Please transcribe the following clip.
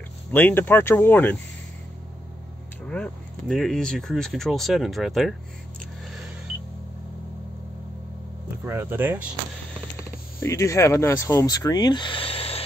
Lane departure warning. All right, there is your cruise control settings right there. Look right at the dash. You do have a nice home screen.